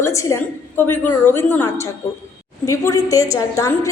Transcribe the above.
বলেছিলেন কবিগুরু রবীন্দ্রনাথ ঠাকুর। বিপরীতে যার দান।